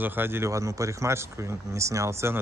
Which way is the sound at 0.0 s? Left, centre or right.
Centre.